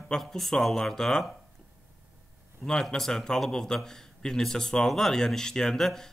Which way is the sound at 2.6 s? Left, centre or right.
Centre.